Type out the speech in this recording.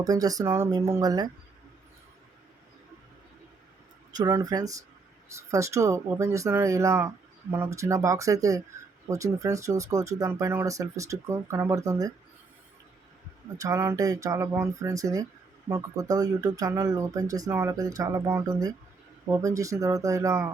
Open చేస్తున్నాను మీ ముంగల్నే. చూడండి friends, first open చేస్తున్న ఇలా మనకు చిన్న బాక్స్ అయితే వచ్చింది ఫ్రెండ్స్, చూసుకోవచ్చు. దానిపైన కూడా సెల్ఫీ స్టిక్ కనబడుతుంది. చాలా అంటే చాలా బాగుంది ఫ్రెండ్స్. ఇది మనకు కొత్తగా YouTube channel open చేసిన వాళ్ళకైతే చాలా బాగుంటుంది. ఓపెన్ చేసిన తర్వాత ఇలా.